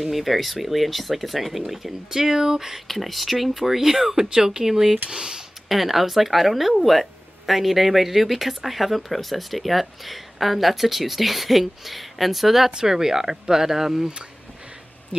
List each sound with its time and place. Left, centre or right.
0.0 s speech: centre
2.9 s speech: centre
5.1 s speech: right
5.7 s speech: centre